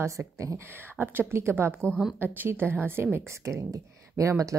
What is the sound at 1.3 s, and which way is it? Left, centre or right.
A woman's voice, right.